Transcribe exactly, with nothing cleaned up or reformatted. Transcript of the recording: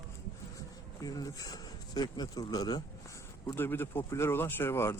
Günlük tekne turları. Burada bir de popüler olan şey vardı.